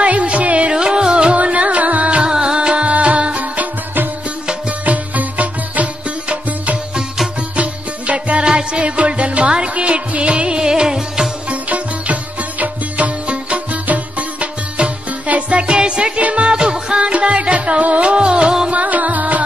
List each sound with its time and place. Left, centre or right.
0.0 s music: right
0.7 s music: right
2.3 s music: centre
2.8 s music: right
4.6 s music: right; by 11.2 s centre
11.7 s music: right
18.7 s music: right